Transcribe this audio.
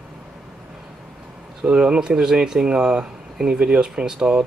So I don't think there's anything, any videos pre-installed.